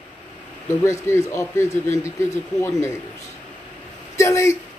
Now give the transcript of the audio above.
The Redskins offensive and defensive coordinators. Delete!